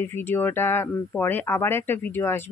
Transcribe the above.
ভিডিওটা পরে আবার একটা ভিডিও আসবে।